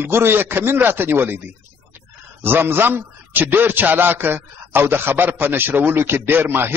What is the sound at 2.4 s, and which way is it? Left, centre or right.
A man's voice, right.